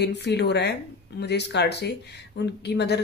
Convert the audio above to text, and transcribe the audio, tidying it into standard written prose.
Feel हो रहा है मुझे इस कार्ड से। उनकी मदर।